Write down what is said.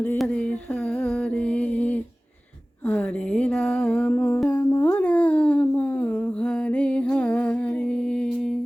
Hare Hare, Hare Ram Ram Ram Hare Hare.